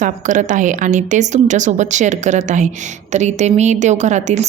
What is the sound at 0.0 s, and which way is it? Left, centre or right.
A woman's voice, right.